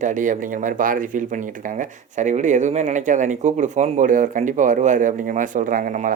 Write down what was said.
அடி அப்படிங்கிற மாதிரி பாரதி ஃபீல் பண்ணிக்கிட்டு இருக்காங்க. சரி விடு, எதுவுமே நினைக்காத, நீ கூப்பிடு, ஃபோன் போடு, அவர் கண்டிப்பாக வருவார் அப்படிங்கிற மாதிரி சொல்கிறாங்க நம்ம.